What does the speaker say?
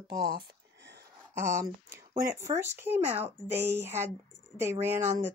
Off. When it first came out, they ran on the